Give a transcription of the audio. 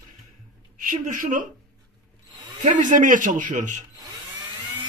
Şimdi şunu temizlemeye çalışıyoruz.